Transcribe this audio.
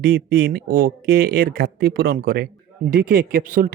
D3 ও কে এর ঘাটতি পূরণ করে। ডিকে ক্যাপসুলটি।